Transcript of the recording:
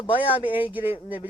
Bayağı bir el girebilir.